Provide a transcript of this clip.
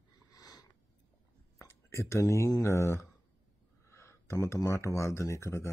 එතනින් තම තමාට වර්ධනය කරගන්න.